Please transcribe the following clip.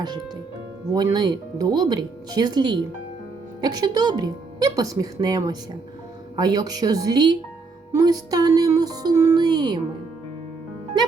Вони добрі чи злі. Якщо добрі, ми посміхнемося, а якщо злі, ми станемо сумними.